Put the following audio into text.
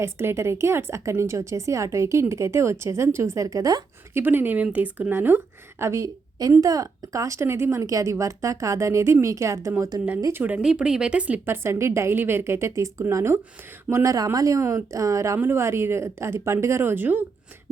Escalator ఎక్కి అక్కడి నుంచి వచ్చేసి ఆటో ఎక్కి ఇంటికైతే వచ్చేసాం. చూసారు కదా, ఇప్పుడు నేను ఏమేమి తీసుకున్నాను, అవి ఎంత కాస్ట్ అనేది మనకి అది వర్తా కాదనేది మీకే అర్థమవుతుందండి. చూడండి, ఇప్పుడు ఇవైతే స్లిప్పర్స్ అండి, డైలీ వేర్కి అయితే తీసుకున్నాను. మొన్న రామాలయం రాములు వారి అది పండుగ రోజు.